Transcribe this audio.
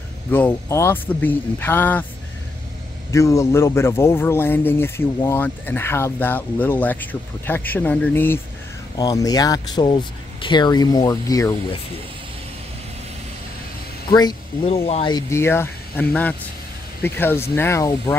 Go off the beaten path, do a little bit of overlanding if you want, and have that little extra protection underneath on the axles, carry more gear with you. Great little idea, and that's because now